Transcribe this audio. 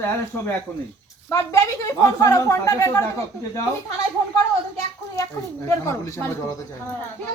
Arrest হবে এখনই। বা বেবি, তুমি ফোন করো, ফোনটা বের করো। দেখো, খুঁজে যাও। তুমি থানায় ফোন করো, ওদেরকে এক্ষুনি এক্ষুনি বের করো। পুলিশ আমরা জড়াতে চাই না। ঠিক।